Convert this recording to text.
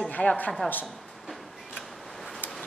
你还要看到什么？